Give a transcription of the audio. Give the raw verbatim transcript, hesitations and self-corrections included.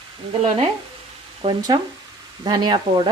ఇందులోనే కొంచెం ధనియా పౌడర్.